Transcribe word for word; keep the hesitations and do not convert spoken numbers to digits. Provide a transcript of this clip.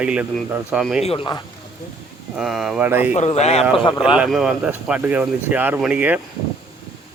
எடுத்துன்னு சுவாமி. வடை, பணியாரம் எல்லாமே வந்து ஸ்பாட்டுக்கே வந்துச்சு ஆறு மணிக்கு.